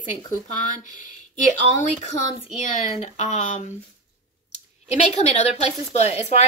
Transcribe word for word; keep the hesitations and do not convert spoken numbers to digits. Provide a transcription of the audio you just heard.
cent coupon. It only comes in, um, it may come in other places, but as far